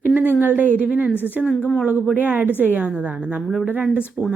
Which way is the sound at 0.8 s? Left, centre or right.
Right.